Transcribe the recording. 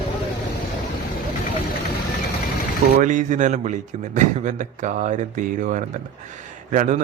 പോലീസിനെല്ലാം വിളിക്കുന്നുണ്ട്. ഇവന്റെ കാര്യം തീരുമാനം തന്നെ. രണ്ടു.